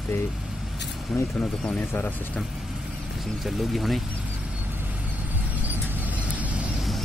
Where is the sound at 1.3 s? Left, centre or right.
Centre.